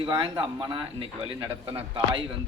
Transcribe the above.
வாய்ந்த அம்மனா இன்னைக்கு வழி நடத்தின தாய் வந்து.